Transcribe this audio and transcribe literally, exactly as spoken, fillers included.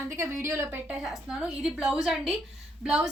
అందుకే వీడియోలో పెట్టేసేస్తున్నాను. ఇది బ్లౌజ్ అండి. బ్లౌజ్.